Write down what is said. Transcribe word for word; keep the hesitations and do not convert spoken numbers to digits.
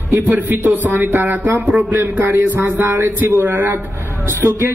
Իբր ֆիտոսանիտարական պրոբլեմ կար, ես հանձնարարեցի, որ արագ ստուգեն։